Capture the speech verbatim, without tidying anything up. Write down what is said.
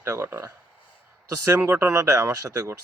একটা ঘটনা। তো সেম ঘটনাটাই আমার সাথে ঘটছে।